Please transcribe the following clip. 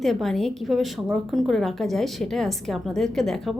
বানিয়ে কিভাবে সংরক্ষণ করে রাখা যায় সেটাই আজকে আপনাদেরকে দেখাবো।